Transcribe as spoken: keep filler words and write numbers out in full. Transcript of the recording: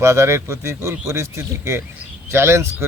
বাজারের প্রতিকূল পরিস্থিতিকে চ্যালেঞ্জ করে।